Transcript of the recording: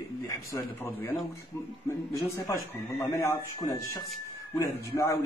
اللي حبسوا هذا ال produit. أنا قلت لكم je sais pas شكون، والله ماني عارف شكون هذا الشخص ولا هذه الجماعة.